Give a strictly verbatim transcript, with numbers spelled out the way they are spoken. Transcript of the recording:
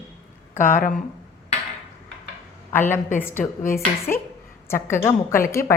కారం, అల్లం పేస్ట్ వేసేసి చక్కగా ముక్కలకి.